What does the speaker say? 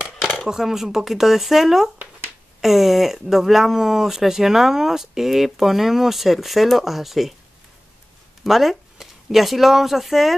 Cogemos un poquito de celo, doblamos, presionamos y ponemos el celo así, ¿vale? Y así lo vamos a hacer.